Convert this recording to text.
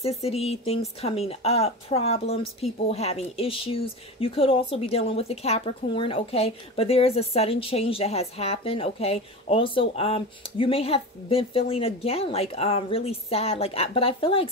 Toxicity, things coming up, problems, people having issues. You could also be dealing with the Capricorn, okay? But there is a sudden change that has happened, okay? Also, you may have been feeling again like really sad, like, but I feel like